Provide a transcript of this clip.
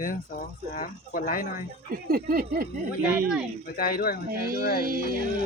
หนึ่ง สอง สาม กดไลค์หน่อย หัวใจด้วย หัวใจด้วย หัวใจด้วย